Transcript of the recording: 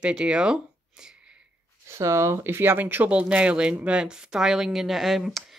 Video. So if you're having trouble nailing, filing and